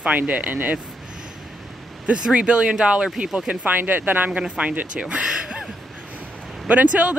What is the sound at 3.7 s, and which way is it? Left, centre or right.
Speech, right.